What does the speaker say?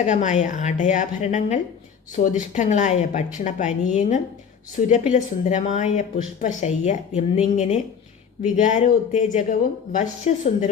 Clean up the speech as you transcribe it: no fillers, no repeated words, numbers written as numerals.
ആടയാഭരണങ്ങൾ, സ്വാദിഷ്ടങ്ങളായ ഭക്ഷണപാനീയങ്ങൾ, സുരഭില സുന്ദരമായ പുഷ്പശയ്യ എന്നിങ്ങനെ വികാരോത്തേജകവും.